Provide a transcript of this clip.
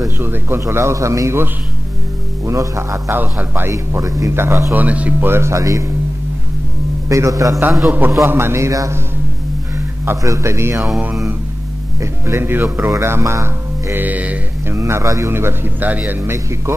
De sus desconsolados amigos, unos atados al país por distintas razones sin poder salir, pero tratando por todas maneras. Alfredo tenía un espléndido programa en una radio universitaria en México.